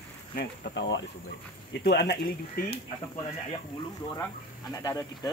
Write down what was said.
Ni tertawa di subai. Itu anak Ili Juti ataupun anak ayah pengulu dua orang, anak dara kita.